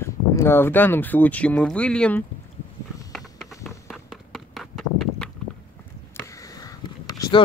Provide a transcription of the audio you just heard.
В данном случае мы выльем. Что